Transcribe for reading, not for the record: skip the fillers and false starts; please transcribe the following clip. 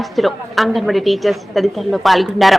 Anganwadi teachers తదితరులు పాల్గొన్నారు.